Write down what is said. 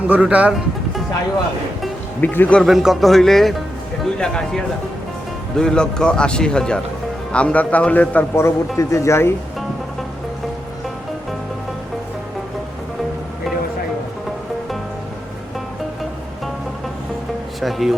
গরুটার বিক্রি করবেন কত হইলে? 2,80,000। 2,80,000। আমরা তাহলে তার পরবর্তীতে যাই। শাহি।